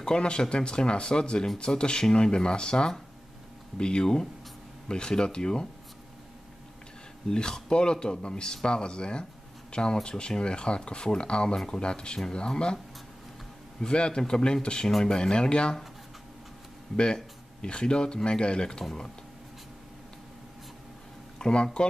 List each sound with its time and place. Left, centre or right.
0.0 s speech: left
7.2 s speech: centre
13.7 s speech: left
16.9 s speech: left
21.4 s speech: left